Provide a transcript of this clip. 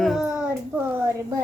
भर भर.